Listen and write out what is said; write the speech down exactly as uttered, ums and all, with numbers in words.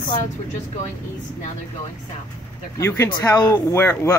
Clouds were just going east, now they're going south. They're coming You can tell towards us. where what.